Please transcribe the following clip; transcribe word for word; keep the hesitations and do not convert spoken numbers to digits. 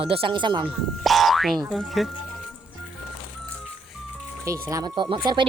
O, dos ang isa, ma'am. Hmm. Okay. Okay, salamat po. Ma'am, sir, pwede.